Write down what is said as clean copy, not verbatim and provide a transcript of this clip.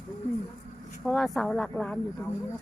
เพราะว่าเสาหลักล้านอยู่ตรงนี้นะ